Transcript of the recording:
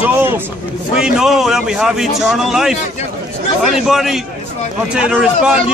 Souls. We know that we have eternal life. Anybody, I'll tell you there is bad news.